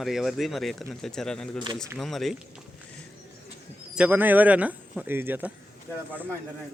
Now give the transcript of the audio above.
మరి ఎవరిది, మరి ఎక్కడి నుంచి వచ్చారు అనేది కూడా తెలుసుకుందాం. మరి చెప్పన్నా, ఎవరు అన్న ఈ జత?